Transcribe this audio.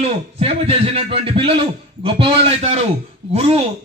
సేవ చేసినటువంటి పిల్లలు గొప్పవాళ్ళు అవుతారు. గురువు.